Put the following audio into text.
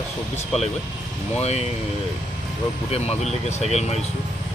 24 পালেগৈ। মই ধৰক গোটেই মাজুলীলৈকে চাইকেল মাৰিছোঁ।